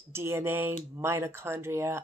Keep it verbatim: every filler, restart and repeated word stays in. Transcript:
D N A, mitochondria,